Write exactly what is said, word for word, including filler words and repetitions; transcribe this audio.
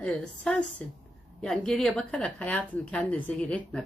E, sensin. Yani geriye bakarak hayatını kendine zehir etme.